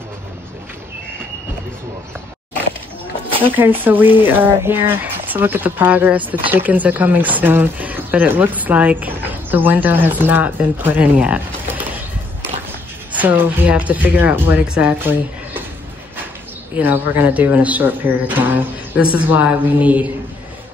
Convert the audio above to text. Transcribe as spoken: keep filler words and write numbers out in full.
Okay, so we are here to look at the progress. The chickens are coming soon, but it looks like the window has not been put in yet. So we have to figure out what exactly, you know, we're gonna do in a short period of time. This is why we need